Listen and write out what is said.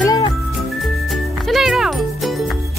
ꯁꯤ ꯂꯩꯔꯣ꯫